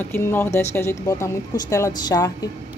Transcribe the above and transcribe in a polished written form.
Aqui no Nordeste que a gente bota muito costela de charque.